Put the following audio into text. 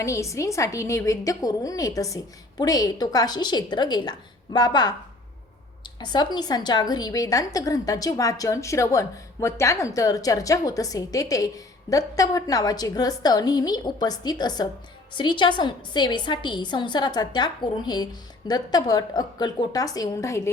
श्रींसाठी नैवेद्य करून नेत असे. पुढे तो काशी क्षेत्र गेला. बाबा सबनीसांच्या घरी वेदांत ग्रंथाचे वाचन, श्रवण व त्यानंतर चर्चा होत असे. तेथे दत्तभट नावाचे गृहस्थ नेहमी उपस्थित असत. श्रीच्या सेवेसाठी संसाराचा त्याग करून हे दत्तभट अक्कलकोटास येऊन राहिले.